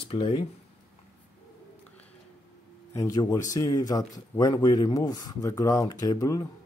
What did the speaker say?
Display, and you will see that when we remove the ground cable,